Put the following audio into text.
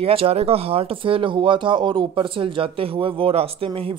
है। बेचारे का हार्ट फेल हुआ था और ऊपर से जाते हुए वो रास्ते में ही।